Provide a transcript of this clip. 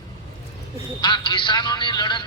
આ કિસાનોની લડત.